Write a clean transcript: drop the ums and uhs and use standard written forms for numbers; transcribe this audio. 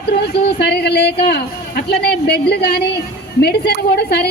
Bathrooms సరిగా లేక, అట్లనే బెడ్లు కానీ మెడిసిన్ కూడా సరిగా.